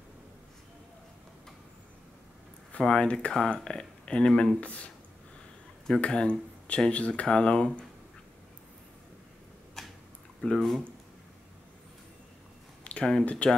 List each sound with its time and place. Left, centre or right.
2.8 s speech: centre
5.9 s speech: centre
9.8 s tick-tock: centre
10.4 s speech: centre
12.8 s speech: centre